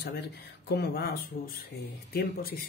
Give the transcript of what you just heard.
A ver cómo van sus tiempos y si